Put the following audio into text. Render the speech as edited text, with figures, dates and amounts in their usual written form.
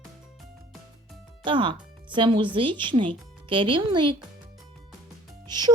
Так, це музичний керівник. Що